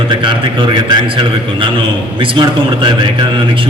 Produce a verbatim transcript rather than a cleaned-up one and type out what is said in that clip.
ಮತ್ತು ಕಾರ್ತಿಕ್ ಅವರಿಗೆ thanks ಹೇಳಬೇಕು. ನಾನು ಮಿಸ್ ಮಾಡ್ಕೊಂಡ್ಬಿಡ್ತಾ ಇದ್ದೆ, ಯಾಕಂದ್ರೆ ನನಗೆ.